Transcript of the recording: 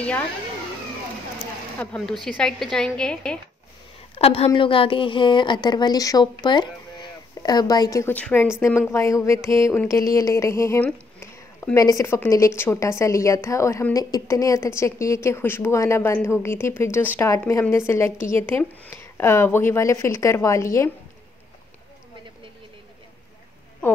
अब हम दूसरी साइड पे जाएंगे। अब हम लोग आ गए हैं अतर वाली शॉप पर। भाई के कुछ फ्रेंड्स ने मंगवाए हुए थे, उनके लिए ले रहे हैं। मैंने सिर्फ अपने लिए एक छोटा सा लिया था और हमने इतने अतर चेक किए कि खुशबू आना बंद हो गई थी। फिर जो स्टार्ट में हमने सेलेक्ट किए थे वही वाले फिल करवा लिए। मैंने अपने लिए ले लिया।